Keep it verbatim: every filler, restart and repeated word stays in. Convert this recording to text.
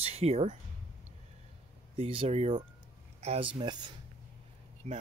Here, these are your azimuth.